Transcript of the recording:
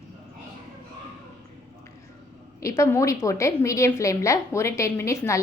இப்போ மூடி போட்டு மீடியம் ஃப்ளேமில் ஒரு 10 மினிட்ஸ் நல்லா.